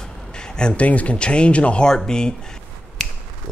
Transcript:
And things can change in a heartbeat.